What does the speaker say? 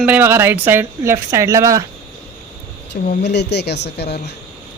पण बघा, right side, left साईडला बघा. तुझ्या मम्मीला येते का असं करायला?